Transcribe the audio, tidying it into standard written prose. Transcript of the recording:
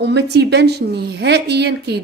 وما تيبانش نهائيا.